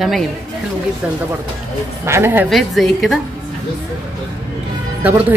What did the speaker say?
تمام، حلو جدا ده برضو. معانا هافات زي كده، ده برضو.